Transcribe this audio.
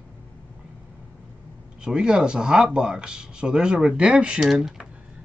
So we got us a hot box. So there's a redemption.